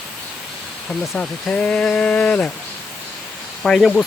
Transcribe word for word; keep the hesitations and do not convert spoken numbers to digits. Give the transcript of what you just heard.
ธรรมชาติแท้ๆแหละ ไปยังบ่